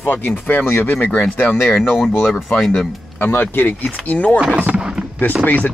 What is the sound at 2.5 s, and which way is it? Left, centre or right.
Speech, centre.